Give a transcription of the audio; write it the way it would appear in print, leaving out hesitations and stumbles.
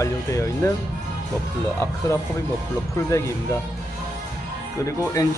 완료되어 있는 머플러, 아크라포빅 머플러 풀백입니다. 그리고